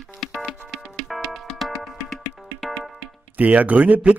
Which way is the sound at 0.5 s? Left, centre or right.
Centre.